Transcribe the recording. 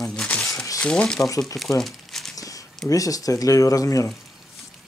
Больше всего. Там что-то такое увесистое для ее размера.